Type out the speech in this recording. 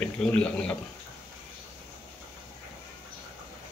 เป็นเหลืองๆ นะครับ